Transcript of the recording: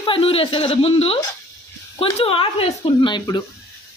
నూరేసా కదా ముందు, కొంచెం వాటర్ వేసుకుంటున్నా ఇప్పుడు.